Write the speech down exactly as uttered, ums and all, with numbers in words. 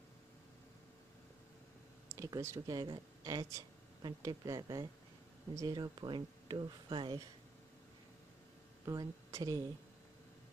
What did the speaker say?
Equals to क्या आएगा? H multiply by zero point two five one three.